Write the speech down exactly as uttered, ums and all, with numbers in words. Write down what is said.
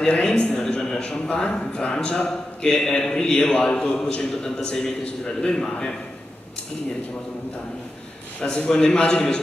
Di Reims, nella regione della Champagne, in Francia, che è un rilievo alto duecentottantasei metri sul livello del mare e che viene chiamato montagna. La seconda immagine invece